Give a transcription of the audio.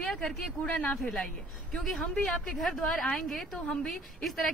करके कूड़ा ना फैलाइए, क्योंकि हम भी आपके घर द्वार आएंगे तो हम भी इस तरह।